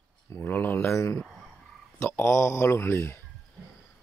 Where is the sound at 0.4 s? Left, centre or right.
Left.